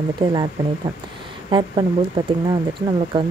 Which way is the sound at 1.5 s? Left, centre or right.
Right.